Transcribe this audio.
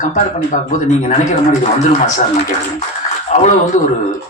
Compare பண்ணி பார்க்கும்போது நீங்கள் நினைக்கிற மாதிரி இது வந்துருமா சார் நான் கேட்டேன். அவ்வளோ வந்து ஒரு.